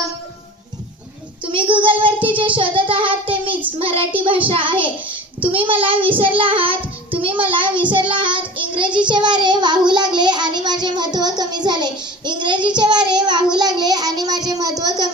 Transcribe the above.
तुम्ही गुगलवरती जे शोधत आहात ते मीच मराठी भाषा आहे. तुम्ही मला विसरला आहात, तुम्ही मला विसरला आहात. इंग्रजीचे वारे वाहू लागले आणि माझे महत्त्व कमी झाले. इंग्रजीचे वारे वाहू लागले आणि माझे महत्त्व कमी.